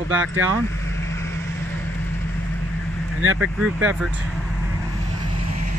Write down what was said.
Back down. An epic group effort.